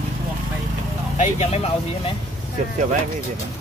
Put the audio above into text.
ไอ้ยังไม่มาเอาทีใช่ไหม เสียบไว้พี่เสียบไว้